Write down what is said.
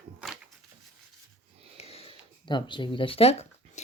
Dobrze widać, tak?